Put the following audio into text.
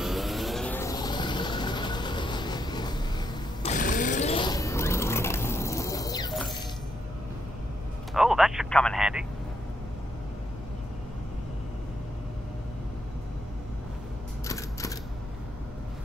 Oh, that should come in handy.